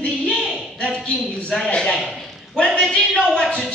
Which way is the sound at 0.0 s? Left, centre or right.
Left.